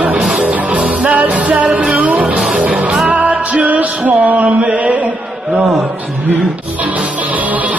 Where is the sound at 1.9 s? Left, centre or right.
Right.